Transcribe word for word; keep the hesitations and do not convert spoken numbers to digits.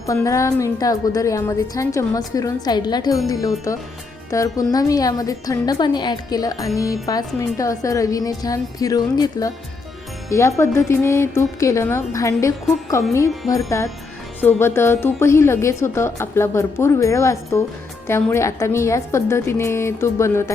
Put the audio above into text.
पंधरा मिनटं अगोदर यामध्ये छान चम्मच फिरवून साईडला ठेवून दिलं होतं. तर पुन्हा मी यामध्ये थंड पाणी ॲड केलं आणि पाच मिनटं असं रवीने छान फिरवून घेतलं. या पद्धतीने तूप केलं ना भांडे खूप कमी भरतात, सोबत तूपही लगेच होतं, आपला भरपूर वेळ वाचतो. त्यामुळे आता मी याच पद्धतीने तूप बनवत आहे.